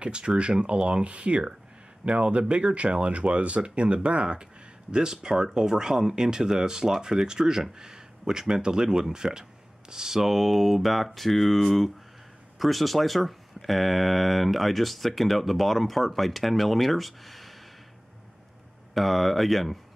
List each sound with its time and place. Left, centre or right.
0.0 s speech: right; by 17.6 s centre
18.9 s speech: centre